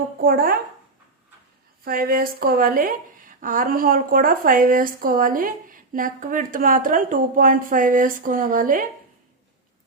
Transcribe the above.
కూడా 5 వేసుకోవాలి. Arm whole కూడా 5 వేసుకోవాలి. నెక్ విడ్త్ మాత్రం 2.5 వేసుకోవాలి.